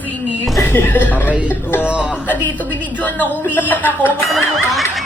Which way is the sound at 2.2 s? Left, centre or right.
Left.